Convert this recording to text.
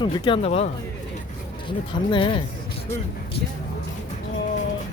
좀 늦게 왔나 봐. 오늘 닿네.